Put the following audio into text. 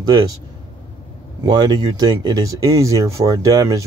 This. Why do you think it is easier for a damaged